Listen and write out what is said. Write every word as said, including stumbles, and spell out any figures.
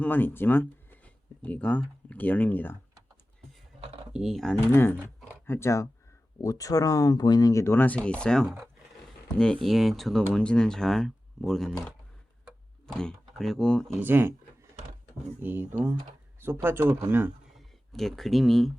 한 번 있지만 여기가 이렇게 열립니다. 이 안에는 살짝 옷처럼 보이는 게 노란색이 있어요. 근데 이게 저도 뭔지는 잘 모르겠네요. 네, 그리고 이제 여기도 소파 쪽을 보면 이게 그림이.